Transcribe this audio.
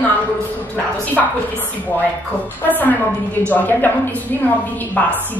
Un angolo strutturato, si fa quel che si può, ecco. Passiamo ai mobili dei giochi. Abbiamo preso dei mobili bassi.